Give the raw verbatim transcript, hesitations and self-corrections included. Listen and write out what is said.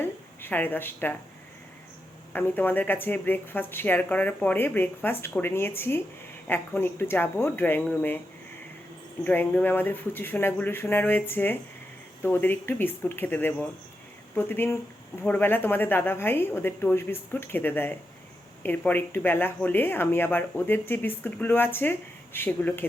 সাড়ে দশটা। আমি তোমাদের কাছে ব্রেকফাস্ট শেয়ার করার পরে ব্রেকফাস্ট করে নিয়েছি। এখন একটু যাব ড্রয়িং রুমে। ড্রয়িং রুমে আমাদের ফুচু সোনাগুলো সোনা রয়েছে, তো ওদের একটু বিস্কুট খেতে দেব। প্রতিদিন ভোরবেলা তোমাদের দাদা ভাই ওদের টোস্ট বিস্কুট খেতে দেয়। এরপর একটু বেলা হলে আমি আবার ওদের যে বিস্কুটগুলো আছে সেগুলো খেতে।